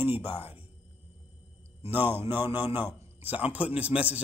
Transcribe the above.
Anybody. No, no, no, no. So I'm putting this message